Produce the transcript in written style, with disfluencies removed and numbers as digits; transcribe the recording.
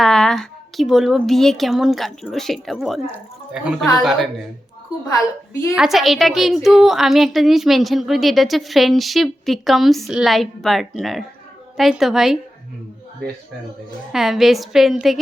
কি বলবো, বিয়ে কেমন কাটলো সেটা বল। এখনো কিছু কাটেনি। খুব ভালো বিয়ে। আচ্ছা, এটা কিন্তু আমি একটা জিনিস মেনশন করে দিই, এটা হচ্ছে friendship becomes life partner, তাই তো ভাই? বেস্ট ফ্রেন্ড থেকে। হ্যাঁ, বেস্ট ফ্রেন্ড থেকে।